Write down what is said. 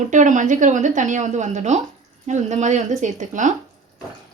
முட்டையோட மஞ்சக்கரு வந்து தனியாக வந்து வந்துடும். இந்த மாதிரி வந்து சேர்த்துக்கலாம்.